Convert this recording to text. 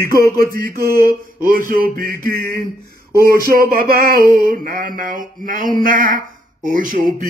Koko tiko, Osho pikin, Osho baba o, na na na na, Osho.